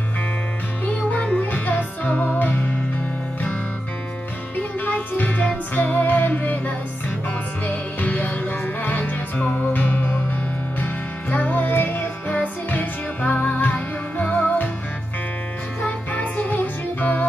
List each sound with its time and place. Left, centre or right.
1.1 s music: left
1.4 s music: left
4.6 s music: left
15.8 s music: left